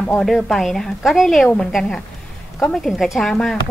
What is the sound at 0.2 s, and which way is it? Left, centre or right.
A woman's voice, centre.